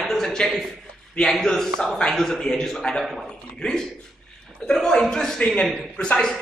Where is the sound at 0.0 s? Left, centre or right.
Centre.